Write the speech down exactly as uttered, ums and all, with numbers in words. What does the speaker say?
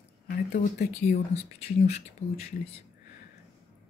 А это вот такие у нас печенюшки получились.